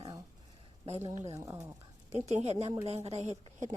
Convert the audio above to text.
เอา ใบเหลืองๆ ออก จริงๆ เฮ็ดยามมื้อแลงก็ได้ เฮ็ด